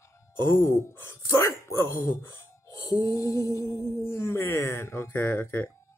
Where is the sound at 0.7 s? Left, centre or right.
Left.